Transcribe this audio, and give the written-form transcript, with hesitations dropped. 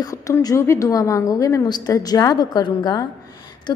तुम जो भी दुआ मांगोगे मैं मुस्तजाब करूँगा। तो।